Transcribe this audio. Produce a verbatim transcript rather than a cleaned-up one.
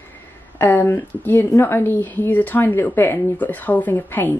Um, you not only use a tiny little bit and you've got this whole thing of paint.